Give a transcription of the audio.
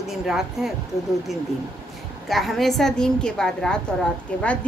दिन रात है तो 2 दिन दिन का, हमेशा दिन के बाद रात और रात के बाद।